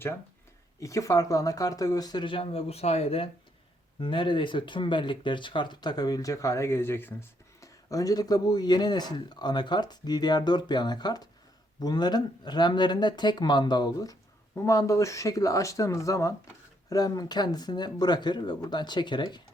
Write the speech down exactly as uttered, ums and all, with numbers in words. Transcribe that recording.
İki farklı anakarta göstereceğim ve bu sayede neredeyse tüm bellekleri çıkartıp takabilecek hale geleceksiniz. Öncelikle bu yeni nesil anakart, D D R dört bir anakart. Bunların RAM'lerinde tek mandal olur. Bu mandalı şu şekilde açtığımız zaman RAM kendisini bırakır ve buradan çekerek.